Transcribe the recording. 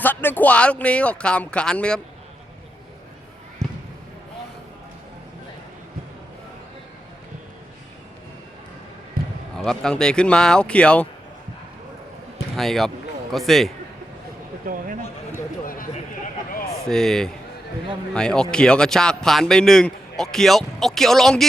ซัดด้วยขวาลูกนี้ก็ข้ามขานไปครับ เอาครับตั้งเตะขึ้นมาเอาเขียว ให้กับกอเซ เซ ให้ออกเขียวกระชากผ่านไปหนึ่งออกเขียวออกเขียวลองยิง